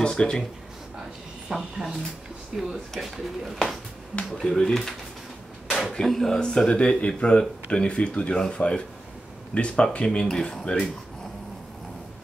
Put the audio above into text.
Scratching? Sometimes. She will scratch the ear. Okay, ready? Okay, Saturday, April 25th, 2005. This pup came in with very